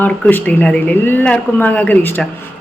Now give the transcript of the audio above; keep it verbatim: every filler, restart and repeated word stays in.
ആർക്കും ഇഷ്ടമില്ലാതെയില്ല, എല്ലാവർക്കും മാങ്ങാക്കറി ഇഷ്ടമാണ്.